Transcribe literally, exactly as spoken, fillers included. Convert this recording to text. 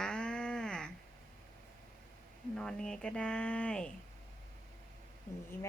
านอนยังไงก็ได้ นี่แม่